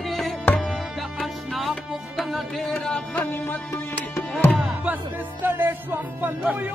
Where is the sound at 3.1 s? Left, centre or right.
Left.